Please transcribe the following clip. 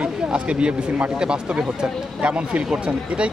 আজকে বিএফডিসির মাটিতে বাস্তবে হচ্ছেন, কেমন ফিল করছেন? এটাই।